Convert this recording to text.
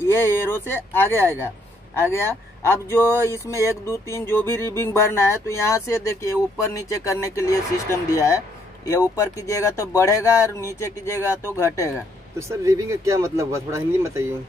ये एरो से आगे आएगा, आ गया। अब जो इसमें 1 2 3 जो भी रिबिंग भरना है तो यहाँ से देखिए ऊपर नीचे करने के लिए सिस्टम दिया है। ये ऊपर कीजिएगा तो बढ़ेगा और नीचे कीजिएगा तो घटेगा। तो सर रिबिंग का क्या मतलब हुआ, थोड़ा हिंदी में बताइए।